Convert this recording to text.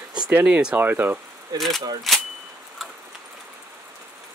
Standing is hard though. It is hard.